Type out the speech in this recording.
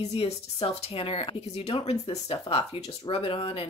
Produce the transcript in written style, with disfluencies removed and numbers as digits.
Easiest self-tanner because you don't rinse this stuff off. You just rub it on and